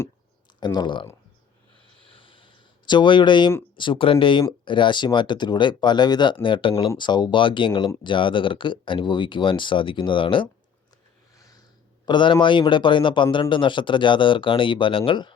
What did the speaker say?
എന്നുള്ളതാണ്. ചൊവ്വയുടെയും ശുക്രന്റെയും രാശിമാറ്റത്തിലൂടെ പലവിധ നേട്ടങ്ങളും സൗഭാഗ്യങ്ങളും ജാതകർക്ക് അനുഭവിക്കുവാൻ സാധിക്കുന്നതാണ്. പ്രധാനമായും ഇവിടെ പറയുന്ന 12 നക്ഷത്ര ജാതകർക്കാണ് ഈ ഫലങ്ങൾ.